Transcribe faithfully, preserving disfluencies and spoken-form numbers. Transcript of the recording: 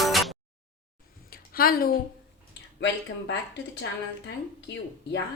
Hello, welcome back to the channel. Thank you.